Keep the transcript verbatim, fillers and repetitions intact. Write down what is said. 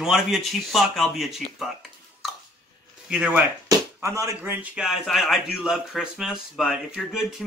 You wanna be a cheap fuck, I'll be a cheap fuck. Either way. I'm not a Grinch, guys. I, I do love Christmas, but if you're good to